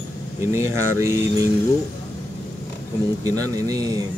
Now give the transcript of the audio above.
Ini hari Minggu, kemungkinan ini.